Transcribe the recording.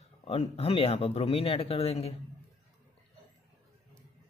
और हम यहाँ पर ब्रोमीन ऐड कर देंगे।